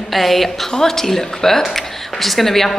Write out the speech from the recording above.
A party lookbook, which is going to be up